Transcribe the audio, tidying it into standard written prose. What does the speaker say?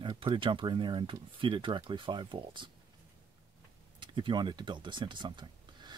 Put a jumper in there and feed it directly 5 volts if you wanted to build this into something.